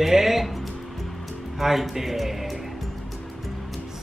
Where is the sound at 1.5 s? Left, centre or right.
Centre.